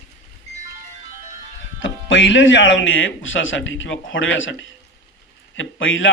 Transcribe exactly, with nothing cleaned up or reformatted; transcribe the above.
तर पहिलं जे आळवणी आहे ऊसासाठी किंवा खोडव्यासाठी, हे पहिलं.